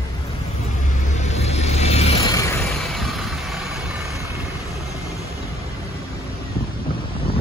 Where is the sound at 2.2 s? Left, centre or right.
Centre.